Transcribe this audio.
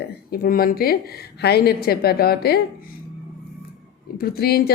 ఇప్పుడు మనకి high neck చెప్పారు కాబట్టి ఇప్పుడు 3 ఇంచెస్.